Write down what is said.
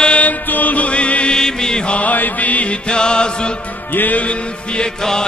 Lui Mihai Viteazul e în fiecare.